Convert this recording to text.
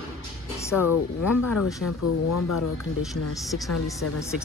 So one bottle of shampoo, one bottle of conditioner, $6.97,